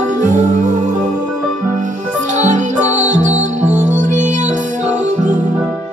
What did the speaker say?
살자던 우리 약속은.